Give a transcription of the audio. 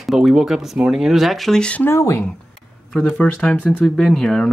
But we woke up this morning and it was actually snowing for the first time since we've been here. I don't